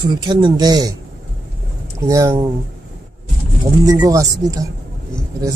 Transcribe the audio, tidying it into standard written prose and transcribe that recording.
불 켰는데 그냥 없는 것 같습니다. 예, 그래서.